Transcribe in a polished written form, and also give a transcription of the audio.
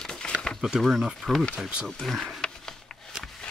But there were enough prototypes out there.